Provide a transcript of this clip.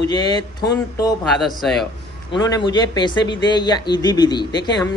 मुझे 돈도 받았어요। उन्होंने मुझे पैसे भी दे या ईदी भी दी। देखें, हम।